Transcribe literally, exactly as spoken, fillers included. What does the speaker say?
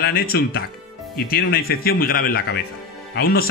Le han hecho un T A C y tiene una infección muy grave en la cabeza. Aún no